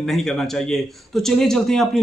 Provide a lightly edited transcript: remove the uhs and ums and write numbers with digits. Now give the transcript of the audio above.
नहीं करना चाहिए। तो चलिए चलते हैं अपनी।